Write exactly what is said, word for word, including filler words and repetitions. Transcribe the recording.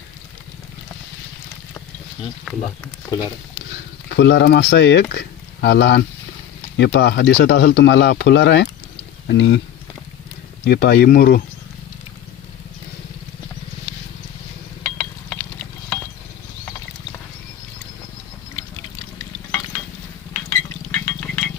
फुलार. फुलारा मासा आहे एक, हा लहान. हे पहा, हा दिसत असेल तुम्हाला, हा फुलारा आहे. आणि हे पहा, हे मुरू.